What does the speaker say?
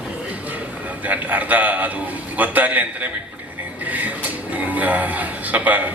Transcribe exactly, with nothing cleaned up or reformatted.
ಅರ್ಧ ಅದು ಗೊತ್ತಾಗ್ಲಿ ಅಂತಲೇ ಬಿಟ್ಬಿಟ್ಟಿದ್ದೀನಿ. ಹ್ಮ್, ಆ, ಸ್ವಲ್ಪ.